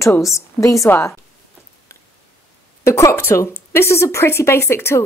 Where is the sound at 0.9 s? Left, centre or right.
Left.